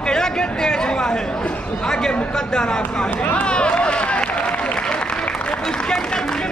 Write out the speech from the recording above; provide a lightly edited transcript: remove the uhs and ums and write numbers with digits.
आगे तेज हुआ है, आगे मुकद्दर आपका है। उसके।